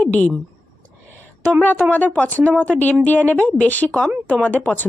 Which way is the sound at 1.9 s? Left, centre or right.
Left.